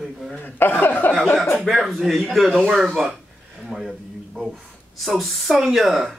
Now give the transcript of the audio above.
Nah, we got two bathrooms in here. You good? Don't worry about it. I might have to use both. So Sonya.